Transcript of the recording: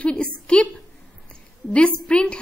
will skip this print.